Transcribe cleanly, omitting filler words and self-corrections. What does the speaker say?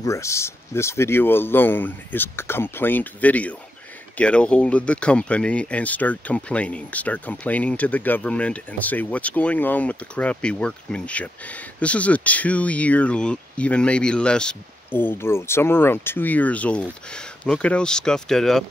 Progress. This video alone is complaint video. Get a hold of the company and start complaining. Start complaining to the government and say what's going on with the crappy workmanship. This is a 2-year, even maybe less old road, somewhere around 2 years old. Look at how scuffed it up.